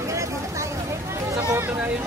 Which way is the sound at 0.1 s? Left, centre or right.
Right.